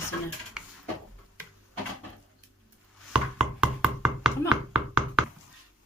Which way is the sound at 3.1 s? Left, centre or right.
Centre.